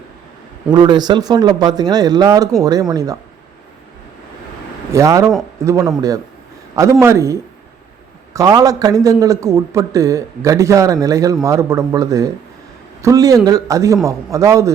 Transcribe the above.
உங்களுடைய செல்ஃபோனில் பார்த்தீங்கன்னா எல்லாருக்கும் ஒரே மணி தான், யாரும் இது பண்ண முடியாது. அது மாதிரி கால கணிதங்களுக்கு உட்பட்டு கடிகார நிலைகள் மாறுபடும் பொழுது துல்லியங்கள் அதிகமாகும். அதாவது